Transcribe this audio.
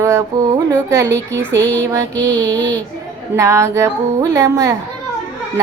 పూలు కలికి సేవకే నాగపూలమ.